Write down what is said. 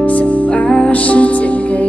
想把时间给。